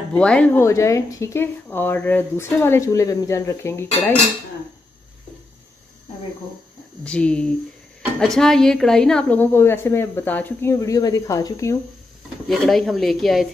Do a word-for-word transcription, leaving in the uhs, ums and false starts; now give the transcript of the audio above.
Boil हो जाए, ठीक है। और दूसरे वाले चूल्हे पे अम्मी जान रखेंगी कढ़ाई। जी अच्छा, ये कढ़ाई ना आप लोगों को वैसे मैं बता चुकी हूँ, वीडियो में दिखा चुकी हूँ। ये कढ़ाई हम लेके आए थे।